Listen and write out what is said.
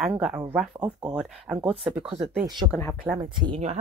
Anger and wrath of God. And God said, because of this, you're going to have calamity in your